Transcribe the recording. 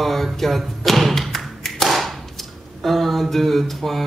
4, 1. 1, 2, 3.